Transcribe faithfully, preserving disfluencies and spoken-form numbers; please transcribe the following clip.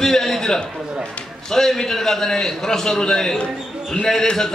भ्यालीतिर सय मिटरका चाहिँ क्रसहरू चाहिँ झुन्ड्याइँदैछ।